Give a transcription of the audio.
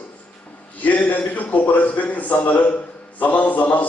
Yeniden bütün kooperatiflerin insanların zaman zaman.